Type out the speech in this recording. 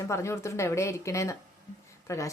പറഞ്ഞു കൊടുത്തിട്ടുണ്ട് എവിടെയാ ഇരിക്കണേന്ന്. പ്രകാശൻ.